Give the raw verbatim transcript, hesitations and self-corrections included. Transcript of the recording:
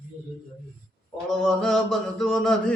પડવાના બનતું નથી.